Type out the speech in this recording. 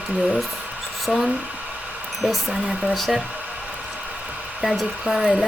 Bekliyoruz. Son 5 saniye arkadaşlar. Gelecek parayla.